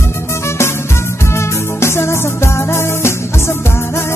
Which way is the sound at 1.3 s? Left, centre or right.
Left.